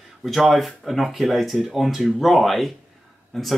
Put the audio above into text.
which I've inoculated onto rye, and so